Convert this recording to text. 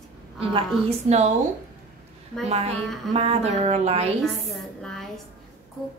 Like is no. My mother likes. My mother likes cook.